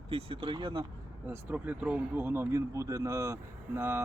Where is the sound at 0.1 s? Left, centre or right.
Right.